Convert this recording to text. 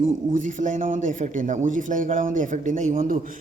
ಊಜಿ ಫ್ಲೈನ ಒಂದು ಎಫೆಕ್ಟಿಂದ, ಊಜಿ ಫ್ಲೈಗಳ ಒಂದು ಎಫೆಕ್ಟಿಂದ ಈ ಒಂದು.